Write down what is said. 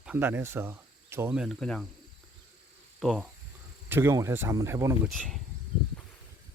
판단해서 좋으면 그냥 또 적용을 해서 한번 해보는 거지.